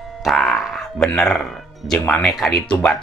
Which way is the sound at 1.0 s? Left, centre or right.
Centre.